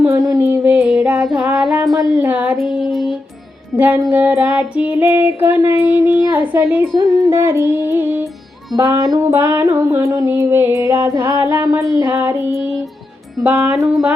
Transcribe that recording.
म्हणून वेडा झाला मल्हारी. धनगराची लेक नैनी असली सुंदरी, बानू बानू म्हणून वेडा झाला मल्हारी. बानू.